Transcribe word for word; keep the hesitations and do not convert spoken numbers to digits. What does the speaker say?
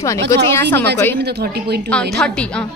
भनेको चाहिँ यहाँसम्मको है। Thirty point two. Thirty अँ।